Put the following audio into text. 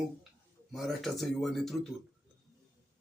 महाराष्ट्राचं युवा नेतृत्व.